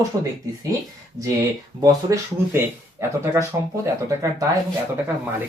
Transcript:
দেখতেছি যে বছরের শুরুতে এত টাকার সম্পদ, এত টাকার দায় এবং এত টাকার মালিক।